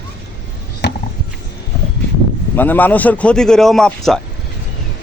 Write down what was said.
মানে মানুষের ক্ষতি করেও মাপ চায়।